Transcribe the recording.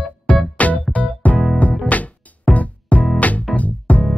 (no speech)